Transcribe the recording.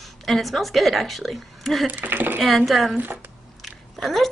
And it smells good, actually. And then there's